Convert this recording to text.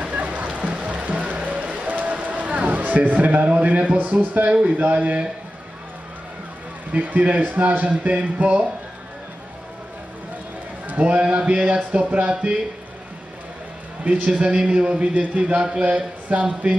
Sestre Marodi ne posustaju i dalje diktiraju snažan tempo. Bojana Bijeljac to prati. Biće zanimljivo vidjeti, dakle, sam finiš.